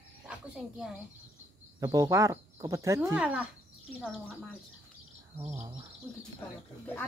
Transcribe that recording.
Aku sing ki ae. Apa wareg apa dadi? Walah, piro lu gak manca. Oh, alah. Kuwi gede banget.